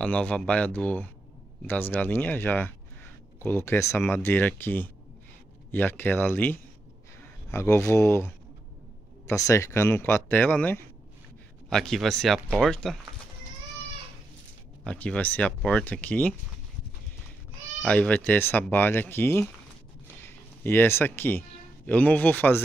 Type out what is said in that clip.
A nova baia das galinhas. Já coloquei essa madeira aqui e aquela ali. Agora eu vou tá cercando com a tela, né? Aqui vai ser a porta. Aqui vai ser a porta aqui. Aí vai ter essa baia aqui e essa aqui. Eu não vou fazer.